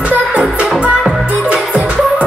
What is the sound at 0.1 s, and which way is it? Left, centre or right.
Music, right.